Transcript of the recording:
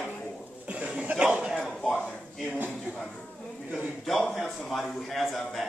For. Because we don't have a partner in Room 200, because we don't have somebody who has our back.